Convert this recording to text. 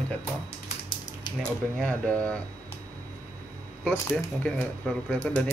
Jatuh. Ini obengnya ada plus ya, mungkin nggak terlalu kelihatan. Dan